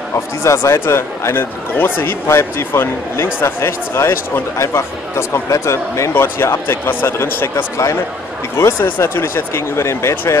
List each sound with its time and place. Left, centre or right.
0.1 s speech: left
6.1 s speech: left
7.7 s speech: left
8.5 s speech: left